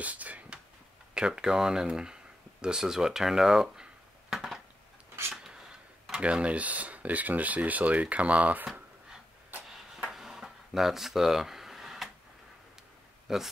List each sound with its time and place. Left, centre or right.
0.0 s speech: right
1.1 s speech: centre
4.3 s a sound: centre
6.1 s speech: right
10.0 s a sound: centre
13.3 s speech: centre